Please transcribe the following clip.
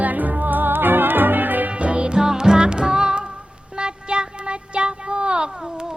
อนทองพี่ต้องรักน้องนะจ๊ะนะจ๊ะพ่อคุ